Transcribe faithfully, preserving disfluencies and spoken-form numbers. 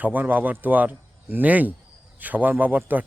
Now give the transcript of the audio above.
সবার বাবার তো আর নেই, সবার বাবার তো আর।